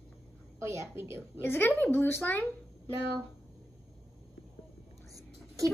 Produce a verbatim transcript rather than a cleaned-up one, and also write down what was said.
Oh yeah, we do. Is it gonna be blue slime? No. Keep.